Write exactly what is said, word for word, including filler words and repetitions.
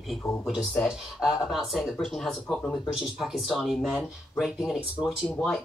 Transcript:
People would have said uh, about saying that Britain has a problem with British Pakistani men raping and exploiting white.